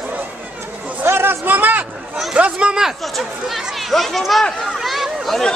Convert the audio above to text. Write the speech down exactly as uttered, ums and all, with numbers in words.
Razmamat! Razmamat! Razmamat!